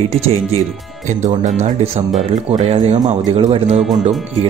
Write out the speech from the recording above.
Date change ചെയ്തു. എന്തുകൊണ്ടെന്നാൽ ഡിസംബറിൽ കുറേയധികം അവധികൾ വരുന്നത് കൊണ്ടും ഈ